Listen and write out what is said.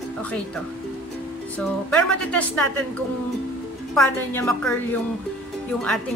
Okay to. So, pero matitest natin kung paano niya ma-curl yung ating